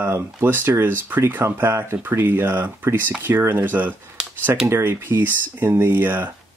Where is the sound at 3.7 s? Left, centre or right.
Right.